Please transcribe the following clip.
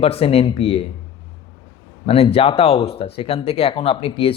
NPA, মানে যা তা অবস্থা। সেখান থেকে এখন আপনি।